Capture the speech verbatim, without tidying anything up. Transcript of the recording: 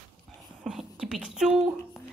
Petit Picsou.